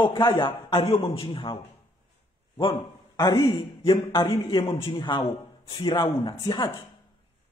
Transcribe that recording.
Ukaya, ari yo mo mdjini hawo. Ngono, ari ye mo mdjini hawo, Firauna, tsi haki.